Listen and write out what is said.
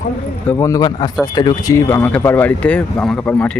তো বন্ধুগণ, আস্তে আস্তে ঢুকছি বামাক্ষ্যাপার বাড়িতে, বামাক্ষ্যাপার মাটির।